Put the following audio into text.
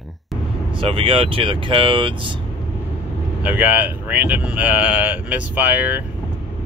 So if we go to the codes, I've got random misfire.